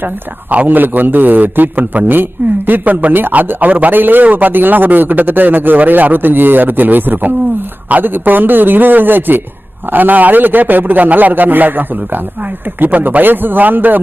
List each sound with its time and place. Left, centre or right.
0.5 s a man's voice: right